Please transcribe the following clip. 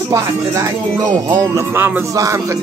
Spot that I can go home to mama's arms and